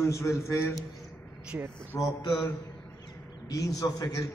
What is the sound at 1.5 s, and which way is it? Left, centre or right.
Speech, right.